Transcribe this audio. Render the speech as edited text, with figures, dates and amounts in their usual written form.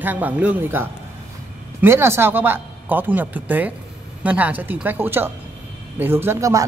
Thang bảng lương gì cả. Miễn là sao các bạn có thu nhập thực tế, ngân hàng sẽ tìm cách hỗ trợ để hướng dẫn các bạn.